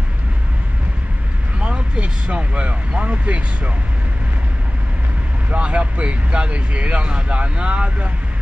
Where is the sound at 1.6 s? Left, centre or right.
Right.